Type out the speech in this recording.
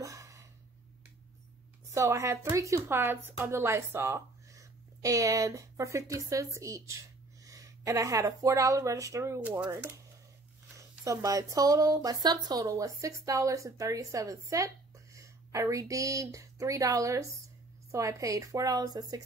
So I had 3 coupons on the Lysol, and for 50 cents each. And I had a $4 register reward. So my subtotal was $6.37. I redeemed $3, so I paid $4.60.